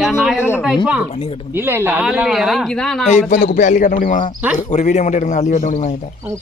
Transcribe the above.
நான் இறங்கட்டா இப்போ? பண்ணி கட்ட முடியும். இல்ல இல்ல, காலையில இறங்கி தான் நான். இப்போ இந்த குப்பையை அள்ளி கட்ட முடியுமா? ஒரு வீடியோ மட்டும் எடுங்க, அள்ளி கட்ட முடியுமா என்கிட்ட?